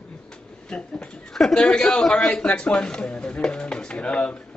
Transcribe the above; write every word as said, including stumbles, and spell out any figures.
There we go. All right, next one. Let's get up.